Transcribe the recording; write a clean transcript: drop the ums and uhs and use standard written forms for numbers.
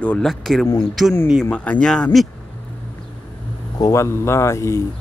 Ɗo lakkere mun jonnii ma a ñaami. Ko wallaahi.